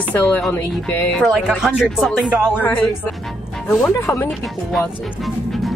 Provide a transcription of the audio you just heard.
Sell it on eBay for like 100 something dollars. Right. I wonder how many people watch it.